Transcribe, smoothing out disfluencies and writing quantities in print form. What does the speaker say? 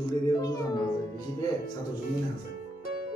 Uju jamba se, isi pe sato sumune hase.